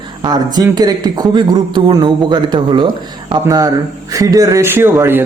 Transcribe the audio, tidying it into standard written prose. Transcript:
আর জিঙ্কের একটি খুবই গুরুত্বপূর্ণ উপকারিতা হলো আপনার ফিডের রেশিও বাড়িয়ে।